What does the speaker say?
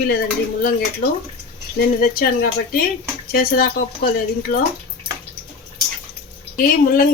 లేదండి ముల్లంగెట్లు నేను తెచ్చాను కాబట్టి చేసేదాకా ఒప్పుకోలేదు ఇంట్లో. ఈ ముల్లంగి.